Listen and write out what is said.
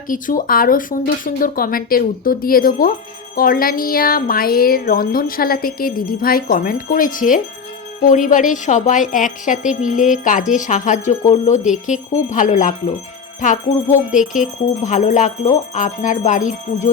কিছু আরও সুন্দর সুন্দর কমেন্টের উত্তর দিয়ে দেবো। করলানিয়া মায়ের রন্ধনশালা থেকে দিদিভাই কমেন্ট করেছে, পরিবারের সবাই একসাথে মিলে কাজে সাহায্য করলো, দেখে খুব ভালো লাগলো। ঠাকুরভোগ দেখে খুব ভালো লাগলো। আপনার বাড়ির পুজো।